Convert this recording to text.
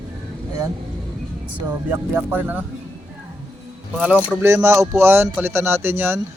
Ayan. So biyak-biyak pa rin ano. Pangalawang problema, upuan, palitan natin yan.